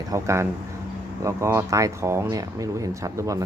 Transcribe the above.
เท่ากัน แล้วก็ใต้ท้องเนี่ยไม่รู้เห็นชัดหรือเปล่านะ